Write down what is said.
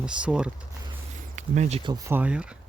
Сорт Magical Fire.